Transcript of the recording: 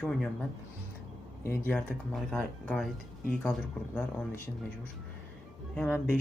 Oynuyorum ben. Diğer takımlar gayet iyi kadro kurdular. Onun için mecbur. Hemen 5.